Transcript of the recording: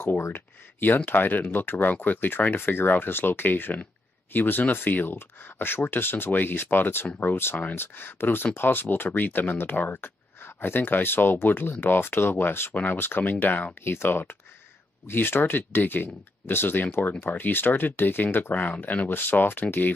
cord. He untied it and looked around quickly, trying to figure out his location. He was in a field. A short distance away he spotted some road signs, but it was impossible to read them in the dark. I think I saw woodland off to the west when I was coming down, he thought. He started digging. This is the important part. He started digging the ground, and it was soft and gave